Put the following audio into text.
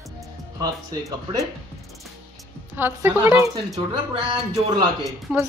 हाथ से कपड़े, हाथ से कपड़े, हाथ से निचोड़ रहा है पूरा जोर ला के।